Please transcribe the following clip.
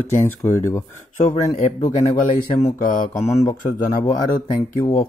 Change কৰি দিব। চ' ফ্ৰেণ্ড, এপটো কেনেকুৱা লাগিছে মোক কমেণ্ট বক্সত জনাব আৰু thank you.